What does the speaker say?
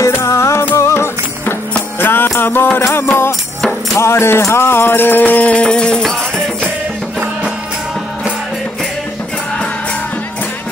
Rama, Rama Rama, Hare Hare.